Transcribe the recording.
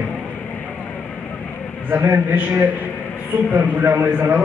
За мен беше супер голяма изненада.